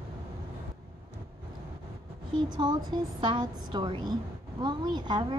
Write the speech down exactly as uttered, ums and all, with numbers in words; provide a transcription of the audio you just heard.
He told his sad story. Won't we ever